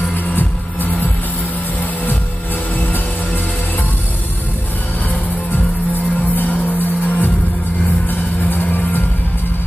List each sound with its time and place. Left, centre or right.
0.4 s music: left
6.3 s music: left